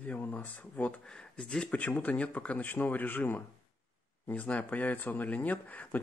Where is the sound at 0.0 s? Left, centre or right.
Left.